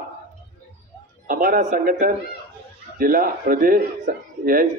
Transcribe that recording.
हमारा संगठन जिला प्रदेश।